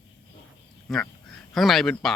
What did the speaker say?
เนี่ยข้างในเป็นป่า